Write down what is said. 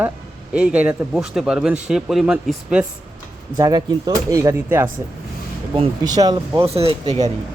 এই গাড়িটাতে বসতে পারবেন, সেই পরিমাণ স্পেস জায়গা কিন্তু এই গাড়িতে আছে এবং বিশাল বড় সাইজের একটি গাড়ি।